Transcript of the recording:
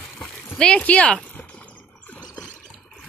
Vem aqui, ó.